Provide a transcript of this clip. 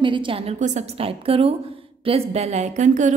मेरे चैनल को सब्सक्राइब करो, press bell icon करो।